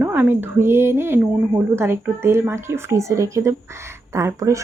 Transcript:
আমি ধুয়ে এনে নুন হলুদ আর একটু তেল মাখিয়ে ফ্রিজে রেখে দেবো। তারপরে।